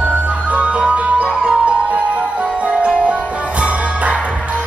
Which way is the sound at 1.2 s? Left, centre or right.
Centre.